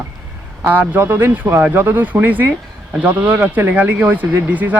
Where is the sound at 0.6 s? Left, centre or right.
Right.